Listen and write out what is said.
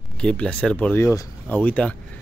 Qué placer, por Dios. Agüita.